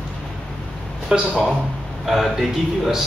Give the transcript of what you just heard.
First of all, they give you a